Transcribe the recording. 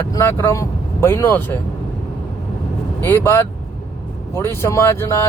ઘટનાક્રમ બન્યો છે એ બાદ કોળી સમાજના